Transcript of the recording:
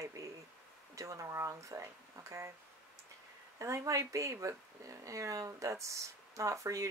Be doing the wrong thing, okay? And they might be, but, you know, that's not for you.